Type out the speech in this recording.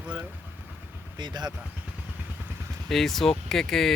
বিধাতা। এই চোখকে কে?